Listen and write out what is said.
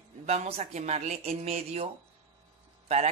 Vamos a quemarle en medio para